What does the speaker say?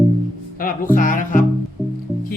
สำหรับลูกค้านะครับ